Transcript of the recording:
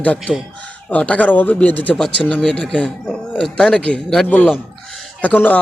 থাকতো, টাকার অভাবে বিয়ে দিতে পারছেন না মেয়েটাকে, তাই নাকি? রাইট বললাম? এখন।